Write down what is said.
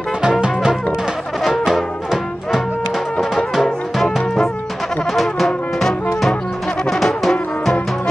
(no speech)